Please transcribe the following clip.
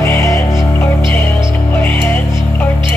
Heads or tails, or heads or tails.